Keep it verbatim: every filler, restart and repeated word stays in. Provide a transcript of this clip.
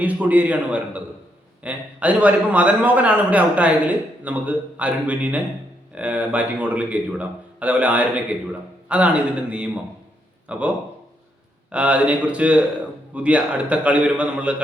ബിനീഷ് കോടിയേരിയാണ് വരേണ്ടത്. ഏഹ് അതിന് പകരം ഇപ്പം മദൻ മോഹനാണ് ഇവിടെ ഔട്ടായെങ്കിൽ നമുക്ക് അരുൺ ബെന്നിനെ ബാറ്റിംഗ് ഓർഡറിൽ കയറ്റിവിടാം, അതേപോലെ ആര്യനെ കയറ്റിവിടാം. അതാണ് ഇതിന്റെ നിയമം. അപ്പോൾ അതിനെക്കുറിച്ച് പുതിയ അടുത്ത കളി വരുമ്പോൾ നമ്മൾ.